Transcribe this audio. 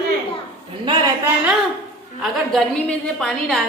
ठंडा रहता है ना। अगर गर्मी में से पानी डाल।